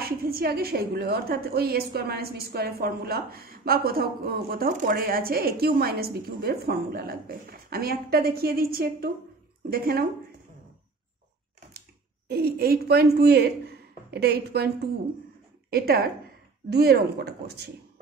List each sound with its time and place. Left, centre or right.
0.0 s a woman's voice: right
12.3 s a woman's voice: right
15.7 s a woman's voice: right